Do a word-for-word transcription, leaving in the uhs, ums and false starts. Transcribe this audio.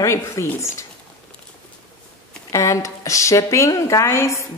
Very pleased. And shipping, guys,